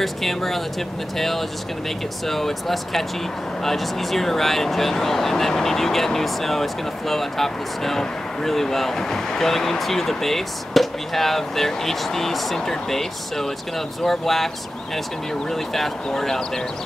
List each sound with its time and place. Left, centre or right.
0.0 s speech: centre
15.5 s speech: centre